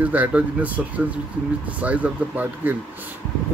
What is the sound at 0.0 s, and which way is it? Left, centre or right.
Speech, right.